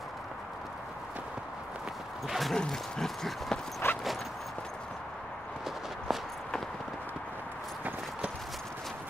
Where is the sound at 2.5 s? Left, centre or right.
Centre.